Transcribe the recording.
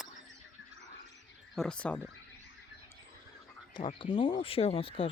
Розсаду. Так, ну, що я вам скажу?